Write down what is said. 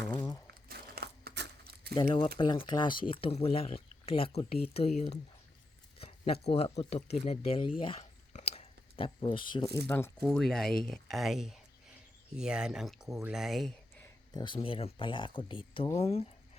Oh. Dalawa palang klase itong bulaklak ko dito yun. Nakuha ko to kina Delia. Tapos yung ibang kulay ay yan ang kulay. Tapos meron pala ako ditong